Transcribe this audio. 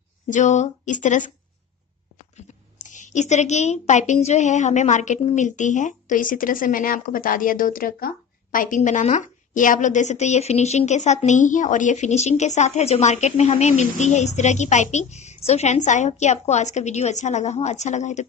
जो इस तरह की पाइपिंग जो है हमें मार्केट में मिलती है। तो इसी तरह से मैंने आपको बता दिया दो तरह का पाइपिंग बनाना। ये आप लोग देख सकते हो, ये फिनिशिंग के साथ नहीं है और ये फिनिशिंग के साथ है जो मार्केट में हमें मिलती है इस तरह की piping. So friends, I hope कि आपको आज का वीडियो अच्छा लगा हो। अच्छा लगा है तो।